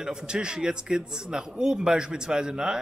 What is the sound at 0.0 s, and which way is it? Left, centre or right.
Speech, centre.